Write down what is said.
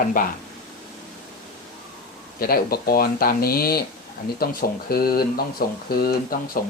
บาท จะได้อุปกรณ์ตามนี้ อันนี้ต้องส่งคืน ต้องส่งคืน ต้องส่ง